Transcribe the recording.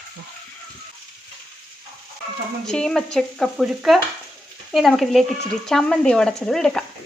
ചീമച്ചക്ക പുഴുക്ക്. ഇനി നമുക്കിതിലേക്ക് ഇച്ചിരി ചമ്മന്തി ഉടച്ചത് എടുക്കാം.